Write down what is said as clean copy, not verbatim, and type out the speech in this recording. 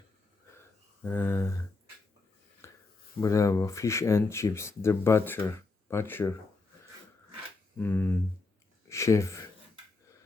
Bravo. Fish and chips. The Butcher. Butcher. Chef.